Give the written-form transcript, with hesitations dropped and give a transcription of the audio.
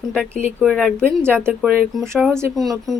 Click করে রাখবেন, যাতে করে এরকম সহজ এবং নতুন।